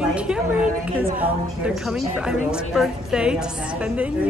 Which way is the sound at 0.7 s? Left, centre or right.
Right.